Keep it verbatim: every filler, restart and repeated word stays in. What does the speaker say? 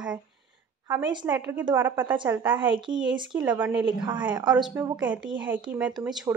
है। हमें इस लेटर के द्वारा पता चलता है कि ये इसकी लवर ने लिखा है और उसमें वो कहती है कि मैं तुम्हें छोड़।